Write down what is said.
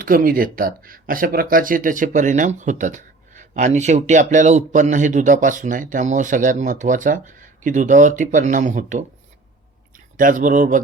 कमी देतात. अशा प्रकारचे त्याचे परिणाम होतात. आणि शेवटी आपल्याला उत्पन्न हे दुधापासून आहे, त्यामुळं सगळ्यात महत्त्वाचा की दुधावरती परिणाम होतो. त्याचबरोबर.